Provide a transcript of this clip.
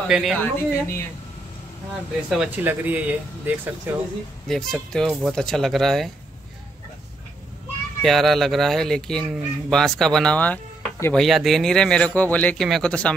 पहनी है। हाँ, ड्रेस सब अच्छी लग रही है, ये देख सकते हो, देख सकते हो, बहुत अच्छा लग रहा है, प्यारा लग रहा है। लेकिन बांस का बना हुआ है, ये भैया दे नहीं रहे मेरे को, बोले कि मेरे को तो।